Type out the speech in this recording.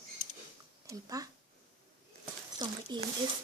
เห็นปะ ส่งไป EMS.